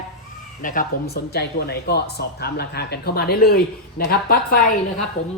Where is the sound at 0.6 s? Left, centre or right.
Left.